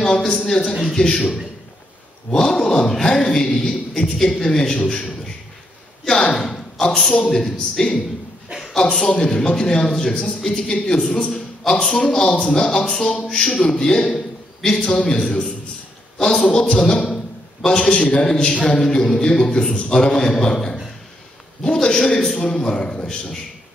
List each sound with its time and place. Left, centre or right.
0.0 s a man's voice: centre
2.3 s a man's voice: centre
6.0 s a man's voice: centre
9.1 s a woman's voice: centre
21.8 s a man's voice: centre